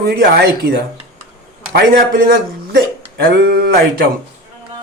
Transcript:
Video ಆಯ್ಕಿದ ಪೈನಾಪಲಿನದ್ದೇ ಎಲ್ಲ item.